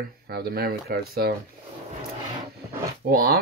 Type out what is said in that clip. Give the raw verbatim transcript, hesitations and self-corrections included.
I have the memory card. So, well, I'm.